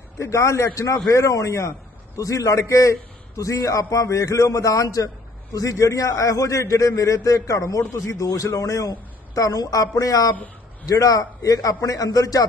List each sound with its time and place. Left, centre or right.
0.2 s a man's voice: left
0.7 s a man's voice: left